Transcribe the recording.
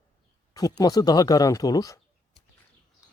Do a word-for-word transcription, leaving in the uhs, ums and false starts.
Tutması daha garanti olur.